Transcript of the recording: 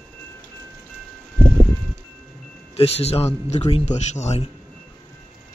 This is on the Greenbush Line.